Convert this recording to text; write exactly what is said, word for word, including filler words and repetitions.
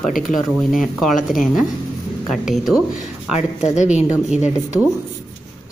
Particular റോയിനെ കോളത്തിനെ അങ്ങ് cut ചെയ്തു. അടുത്തത് വീണ്ടും ഇതെടുത്തു.